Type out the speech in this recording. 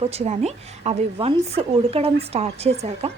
కానీ అవి once ఉడకడం start చేశాక.